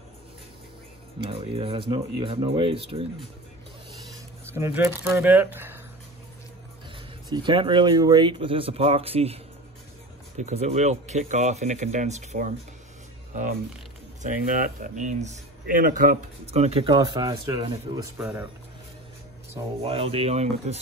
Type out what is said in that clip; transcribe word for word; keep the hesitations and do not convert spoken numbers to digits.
Now it has no, you have no waste, right? It's gonna drip for a bit. So you can't really wait with this epoxy because it will kick off in a condensed form. Um, saying that, that means in a cup, it's gonna kick off faster than if it was spread out. So while dealing with this